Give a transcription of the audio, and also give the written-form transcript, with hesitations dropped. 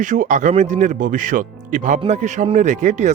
শিশু আগামী দিনের ভবিষ্যৎ, এই ভাবনাকে সামনে রেখে।